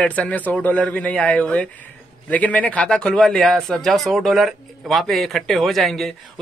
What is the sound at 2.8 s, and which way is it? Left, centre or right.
Speech, centre.